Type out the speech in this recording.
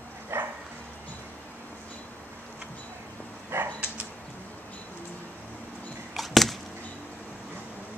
(no speech)